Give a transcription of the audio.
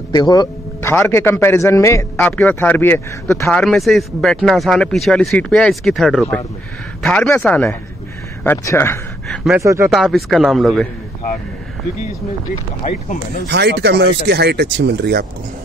सकते हो थार के कंपैरिजन में आपके पास थार भी है, तो थार में से बैठना आसान है पीछे वाली सीट पे या इसकी थर्ड रो पे? थार में आसान है। अच्छा, मैं सोच रहा था आप इसका नाम लोगे। थार में, क्योंकि इसमें एक हाइट कम है ना, हाइट कम है, उसकी हाइट अच्छी मिल रही है आपको।